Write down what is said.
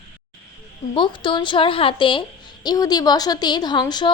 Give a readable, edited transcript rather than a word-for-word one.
বুখতুনসর হাতে ইহুদি বসতি ধ্বংস।